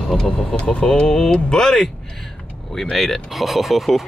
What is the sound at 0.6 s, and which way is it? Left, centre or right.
Speech, left.